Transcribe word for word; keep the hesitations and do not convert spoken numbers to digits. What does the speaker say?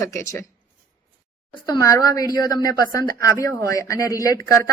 શકે છે. દોસ્તો, મારો આ વિડીયો તમને પસંદ આવ્યો હોય અને રિલેટ કરતા.